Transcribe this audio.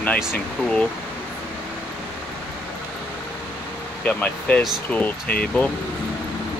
Nice and cool. Got my Festool table.